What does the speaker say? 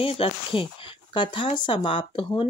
रखें। कथा समाप्त होने।